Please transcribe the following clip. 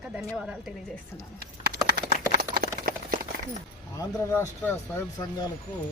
ధన్యవాదాలు తెలియజేస్తున్నాను. ఆంధ్ర రాష్ట్ర స్వయం సంఘాలకు.